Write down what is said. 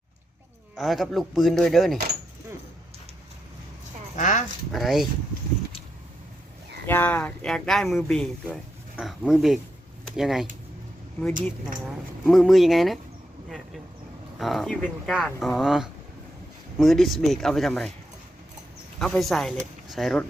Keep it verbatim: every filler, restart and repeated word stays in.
อ่าครับลูกปืนด้วยเด้อนี่ ใช่ ฮะ อะไร อยากอยากได้มือเบรกด้วย อ่ามือเบรกยังไง มือดิดนะ มือมือยังไงนะ เนี่ย อ๋อ ที่เป็นก้าน อ๋อ มือดิสเบรกเอาไปทำอะไร เอาไปใส่เลย ใส่รถ